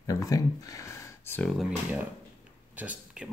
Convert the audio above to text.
everything. So let me just get